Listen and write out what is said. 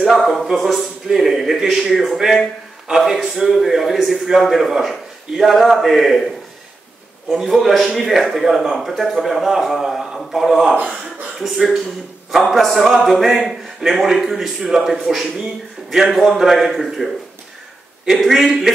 Là qu'on peut recycler les déchets urbains avec les effluents d'élevage. Il y a là au niveau de la chimie verte également, peut-être Bernard en parlera, tout ce qui remplacera demain les molécules issues de la pétrochimie viendront de l'agriculture. Et puis les